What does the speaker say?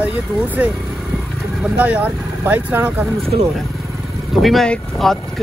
ये दूर से तो बंदा यार बाइक चलाना काफ़ी मुश्किल हो रहा है। तो अभी मैं एक हाथ के।